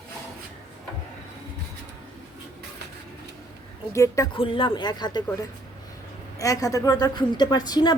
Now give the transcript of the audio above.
গেটটা খুললাম এক হাতে করে, এক হাতে করে তো খুলতে পারছি না।